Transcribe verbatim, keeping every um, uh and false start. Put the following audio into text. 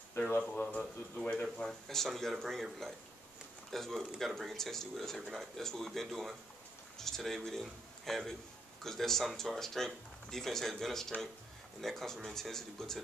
Their level of uh, the, the way they're playing? That's something you gotta bring every night. That's what we gotta bring intensity with us every night. That's what we've been doing. Just today we didn't have it because that's something to our strength. Defense has been a strength, and that comes from intensity. But today.